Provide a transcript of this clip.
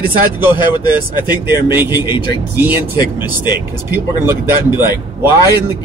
I decided to go ahead with this. I think they are making a gigantic mistake because people are going to look at that and be like, why in the